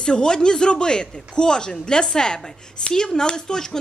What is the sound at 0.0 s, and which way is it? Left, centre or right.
Speech, left.